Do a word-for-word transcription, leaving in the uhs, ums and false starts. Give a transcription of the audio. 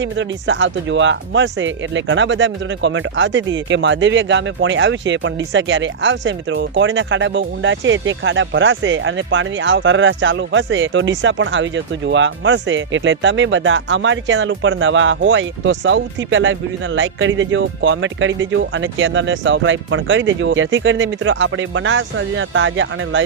મિત્રો ડીસા આવતું જોવા મળશે. એટલે ઘણા બધા મિત્રોની કોમેન્ટ આવતી હતી કે મહાદેવિયા ગામે પાણી આવ્યું છે, પણ ડીસા ક્યારે આવશે? મિત્રો, કોળીના ખાડા બહુ ઊંડા છે, તે ખાડા ભરાશે અને પાણીની આવક સરેરાશ ચાલુ હશે તો ડીસા પણ આવી જતું જોવા મળશે. એટલે તમે બધા અમારી ચેનલ ઉપર નવા હોય તો સૌથી પહેલા વિડીયોને લાઈક કરી દેજો, કોમેન્ટ કરી દેજો અને ચેનલને સબસ્ક્રાઇબ પણ કરી દેજો, જેથી કરીને મિત્રો આપણે બનાસ નદીના તાજા અને લાઈવ.